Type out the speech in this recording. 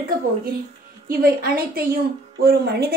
போகிறேன். இவை அனைத்தையும் ஒரு மனித.